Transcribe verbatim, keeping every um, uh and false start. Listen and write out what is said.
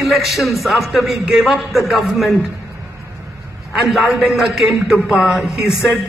Elections, after we gave up the government and Laldenga came to power, he said,